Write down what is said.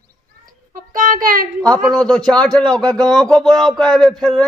अब का कहें? अपनो तो चाट लो, गाँव को बुराओ कहबे फिर रहे।